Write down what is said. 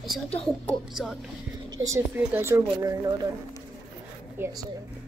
I still have the whole gloves on. Just if you guys are wondering, hold on. Yes, I am.